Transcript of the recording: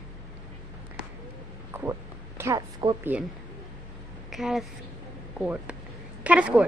Cat Scorpion. Catascorp. Catascorp.